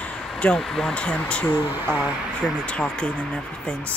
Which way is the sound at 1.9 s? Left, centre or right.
Right.